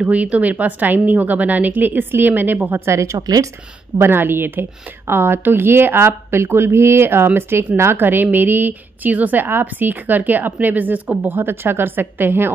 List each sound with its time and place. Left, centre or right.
0.0 s a woman's voice: centre
2.8 s speech: right
3.2 s speech: right
4.0 s a woman's voice: right